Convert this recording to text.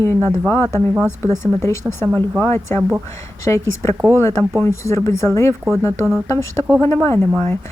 На два, там і у вас буде симетрично все малюватися, або ще якісь приколи, там повністю зробити заливку однотонну, там що такого немає.